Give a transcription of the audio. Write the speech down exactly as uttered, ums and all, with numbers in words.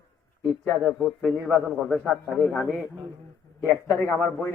ইচ্ছা আছে ফুট নির্বাচন করবে সাত তারিখ, আমি এক তারিখ আমার বই।